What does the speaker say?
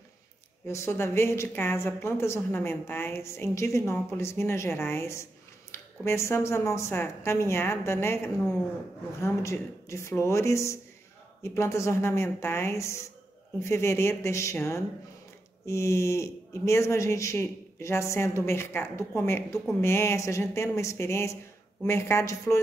Eu sou da Verde Casa Plantas Ornamentais, em Divinópolis, Minas Gerais. Começamos a nossa caminhada, né, no ramo de flores e plantas ornamentais em fevereiro deste ano. E mesmo a gente já sendo do mercado, do comércio, a gente tendo uma experiência, o mercado de flores